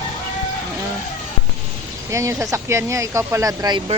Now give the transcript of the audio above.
Yan yung sasakyan niya. Ikaw pala driver.